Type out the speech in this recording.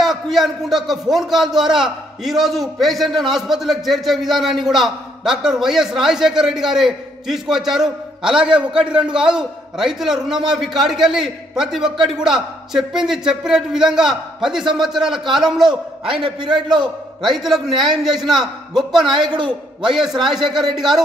కుయ్య అనుకుంటే ఒక phone call ద్వారా ఈరోజు పేషెంట్లను ఆసుపత్రులకు చేర్చే విధానాన్ని కూడా డాక్టర్ వైఎస్ రాజశేఖర రెడ్డి గారే తీసుకువచ్చారు. అలాగే ఒకటి రెండు కాదు, రైతుల రుణమాఫీ కాడికెళ్ళి ప్రతి ఒక్కటి కూడా చెప్పింది చెప్పినట్టు విధంగా 10 సంవత్సరాల కాలంలో ఆయన పీరియడ్లో రైతులకు న్యాయం చేసిన గొప్ప నాయకుడు వైఎస్ రాజశేఖర రెడ్డి గారు.